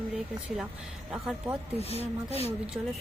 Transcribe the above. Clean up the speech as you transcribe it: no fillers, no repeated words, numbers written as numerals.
রেখেছিলাম। রাখার পর 3 দিনের মাথায় নদীর জলে।